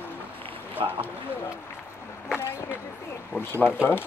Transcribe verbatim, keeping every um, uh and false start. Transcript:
Wow. What did she like first?